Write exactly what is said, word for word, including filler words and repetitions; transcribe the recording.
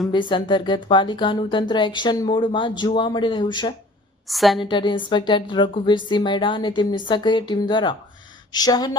ઝુંબેશ અંતર્ગત પાલિકાનું તંત્ર એક્શન મોડમાં જોવા મળી રહ્યું છે. સેનેટરી ઇન્સ્પેક્ટર રઘુવીરસિંહ મૈડા અને તેમની સક્રિય ટીમ દ્વારા શહેરના